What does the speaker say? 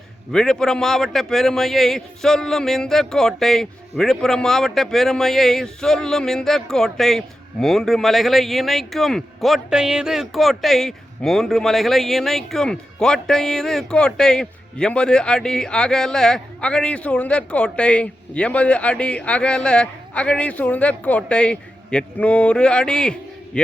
விழுப்புரம் மாவட்ட பெருமையை சொல்லும் இந்த கோட்டை. விழுப்புரம் மாவட்ட பெருமையை சொல்லும் இந்த கோட்டை. மூன்று மலைகளை இணைக்கும் கோட்டை இது கோட்டை. மூன்று மலைகளை இணைக்கும் கோட்டை இது கோட்டை. 80 அடி அகல அகழி சூழ்ந்த கோட்டை. 80 அடி அகல அகழி சூழ்ந்த கோட்டை. 800 அடி.